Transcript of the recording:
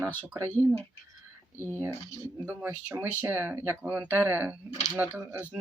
Нашу країну. І думаю, що ми ще, як волонтери,